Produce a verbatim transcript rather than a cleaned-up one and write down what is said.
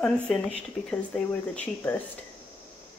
Unfinished because they were the cheapest.